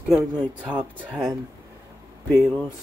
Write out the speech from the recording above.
Gonna be my top 10 Beatles.